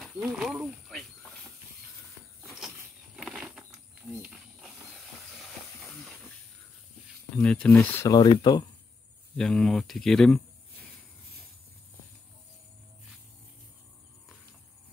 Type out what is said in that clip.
Ini jenis Lorito yang mau dikirim.